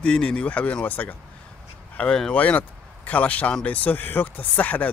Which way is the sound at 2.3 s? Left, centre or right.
Left.